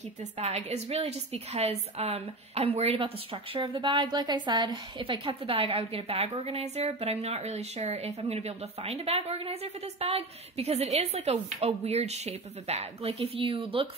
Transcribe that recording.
Keep this bag is really just because I'm worried about the structure of the bag. Like I said, if I kept the bag, I would get a bag organizer, but I'm not really sure if I'm going to be able to find a bag organizer for this bag because it is like a weird shape of a bag. Like if you look